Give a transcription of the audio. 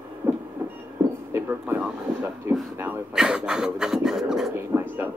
They broke my armor and stuff too, so now if I go back over there and try to regain my stuff,